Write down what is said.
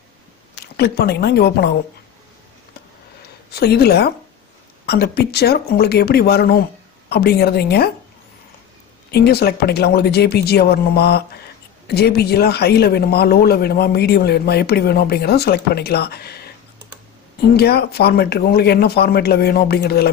Click பண்ணிங்கன்னா இங்கே open ஆகும். ஸோ இதில் அந்த பிக்சர் உங்களுக்கு எப்படி வரணும் அப்படிங்கிறத நீங்கள் இங்கே செலக்ட் பண்ணிக்கலாம். உங்களுக்கு ஜேபிஜியாக வரணுமா, ஜேபிஜிலாம் ஹையில் வேணுமா, லோவில் வேணுமா, மீடியமில் வேணுமா, எப்படி வேணும் அப்படிங்கிறத செலக்ட் பண்ணிக்கலாம். இங்கே ஃபார்மேட் இருக்குது, உங்களுக்கு என்ன ஃபார்மேட்டில் வேணும் அப்படிங்கிறது எல்லாமே.